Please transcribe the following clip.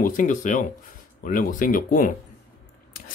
못생겼어요. 원래 못생겼고.